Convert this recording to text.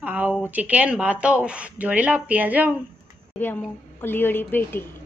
ଆଉ ଚିକେନ୍, ଭାତ, ଉଫ୍, ଜଳିଲା ପିଆଜ। ଏବେ ଆମ ଅଲି ଅଳି ବେଟି।